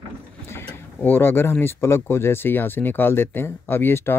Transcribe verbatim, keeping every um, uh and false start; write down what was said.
और अगर हम इस प्लग को जैसे यहाँ से निकाल देते हैं, अब ये स्टार्ट।